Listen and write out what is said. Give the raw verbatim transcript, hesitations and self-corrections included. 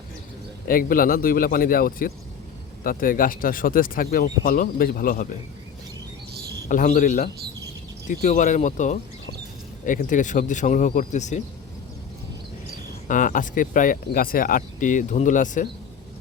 এক বেলা না, দুই বেলা পানি দেওয়া উচিত, তাতে গাছটা সতেজ থাকবে এবং ফলও বেশ ভালো হবে। আলহামদুলিল্লাহ, তৃতীয়বারের মতো এখান থেকে সবজি সংগ্রহ করতেছি। আজকে প্রায় গাছে আটটি ধুন্দুল আছে।